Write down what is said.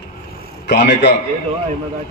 काने का।